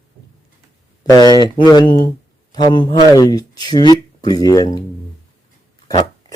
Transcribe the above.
แต่เงินทำให้ชีวิตเปลี่ยน ครับ